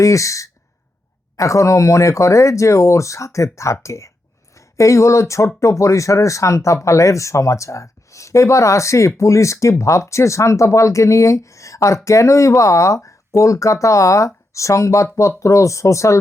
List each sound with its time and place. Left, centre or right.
0.0 s speech: left